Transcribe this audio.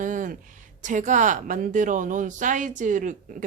제가 만들어 놓은 사이즈를, 그러니까